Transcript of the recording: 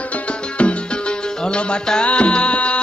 Olo batanga.